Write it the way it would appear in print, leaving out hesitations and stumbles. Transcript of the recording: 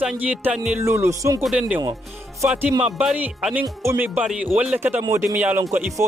Sanji 15 sunkutundiŋo, Fatima Bari aniŋ Umi Bari, wolu le keta moo ti miŋ ye a loŋ ko i fo.